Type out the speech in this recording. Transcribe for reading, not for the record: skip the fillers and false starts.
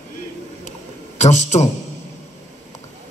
కష్టం.